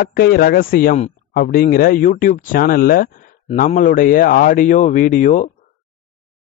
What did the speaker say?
காக்கை ரகசியம் அப்படிங்கிற யூடியூப் சேனலில் நம்மளுடைய ஆடியோ வீடியோ.